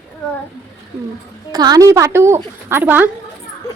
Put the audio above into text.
కానీ పట్టు అటు బా.